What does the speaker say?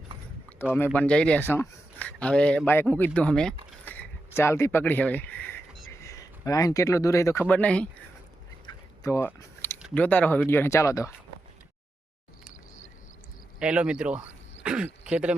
તો અમે પણ જઈ રહ્યા છો. હવે બાઇક મૂકી દીધું, અમે ચાલતી પકડી. હવે અહીં કેટલું દૂર એ તો ખબર નહીં, તો જોતા રહો વિડીયોને. ચાલો તો હેલો મિત્રો, ખેતરે.